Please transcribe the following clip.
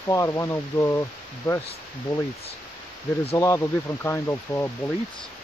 Far one of the best boletes. There is a lot of different kind of boletes.